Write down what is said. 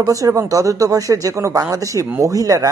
বছর এবং তদূর্ধ্ব বয়সের যে কোনো বাংলাদেশি মহিলারা।